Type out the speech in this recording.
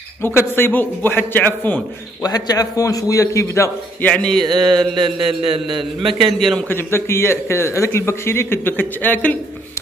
وكتصيبوا بواحد التعفن، واحد التعفن شوية كيبدا يعني المكان ديالهم كتبدا هذاك البكتيريا كتبدا كتاكل.